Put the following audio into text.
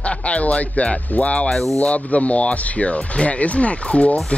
I like that. Wow, I love the moss here. Man, isn't that cool?